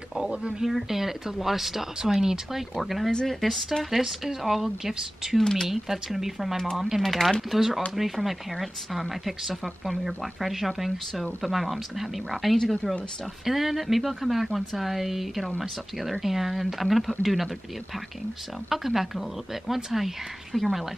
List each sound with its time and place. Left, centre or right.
0.5 s speech: centre
2.8 s speech: centre
5.4 s speech: centre
5.7 s speech: centre
7.1 s speech: centre
7.5 s speech: centre
18.7 s speech: centre